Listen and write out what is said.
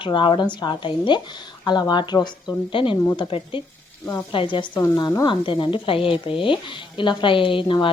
రావడం స్టార్ట్ అయింది. అలా వాటర్ వస్తుంటే నేను మూత పెట్టి ఫ్రై చేస్తూ ఉన్నాను. అంతేనండి, ఫ్రై అయిపోయాయి. ఇలా ఫ్రై అయిన.